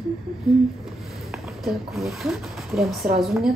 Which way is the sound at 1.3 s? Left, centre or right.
Centre.